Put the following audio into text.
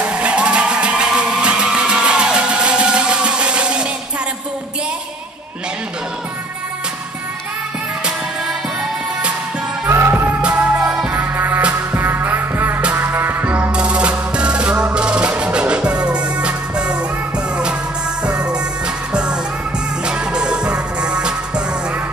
멘탈은 붕괴.